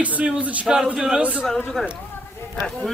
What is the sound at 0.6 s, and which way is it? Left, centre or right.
Speech, centre.